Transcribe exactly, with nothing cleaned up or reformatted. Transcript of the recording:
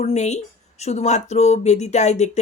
নেই, শুধুমাত্র বেদিটাই দেখতে।